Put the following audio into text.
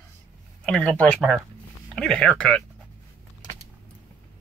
I need to go brush my hair. I need a haircut.